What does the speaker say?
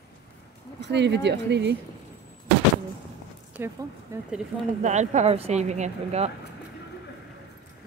خذي لي فيديو، خذي لي. Careful. التليفون على ال power saving، I forgot.